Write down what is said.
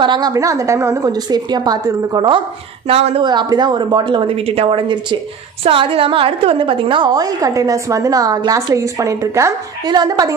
வராங்க அப்படின்னா அந்த டைமில் வந்து கொஞ்சம் சேஃப்டியாக பார்த்து இருந்துக்கணும். நான் வந்து அப்படி தான் ஒரு பாட்டிலை வந்து விட்டுட்டேன், உடஞ்சிருச்சு. ஸோ அது இல்லாமல் அடுத்து வந்து பார்த்திங்கன்னா ஆயில் கண்டெய்னர்ஸ் வந்து நான் கிளாஸில் யூஸ் பண்ணிகிட்டு இருக்கேன். இதில் வந்து பார்த்திங்கன்னா.